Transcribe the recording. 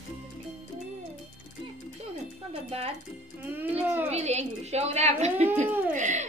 Show them. It's not that bad. He looks really angry. Show them.